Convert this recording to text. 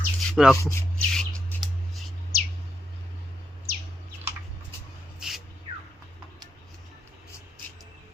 রাখো।